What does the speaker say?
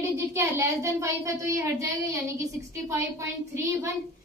Digit क्या है, less than 5 है तो ये हट जाएगा, यानी कि 65.31।